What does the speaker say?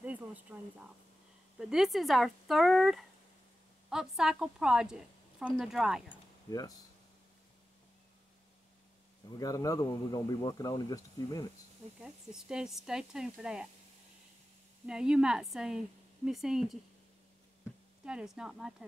These little strings off. But this is our third upcycle project from the dryer. Yes. And we got another one we're going to be working on in just a few minutes. Okay, so stay tuned for that. Now you might say, Miss Angie, that is not my taste.